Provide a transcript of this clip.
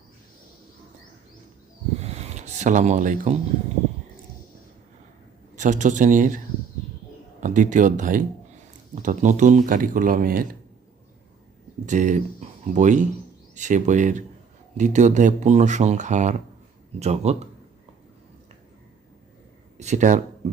আসসালামু আলাইকুম। ষষ্ঠ শ্রেণীর দ্বিতীয় অধ্যায়, অর্থাৎ নতুন কারিকুলামের যে বই, সে বইয়ের দ্বিতীয় অধ্যায় পূর্ণ সংখ্যার জগৎ, সেটার।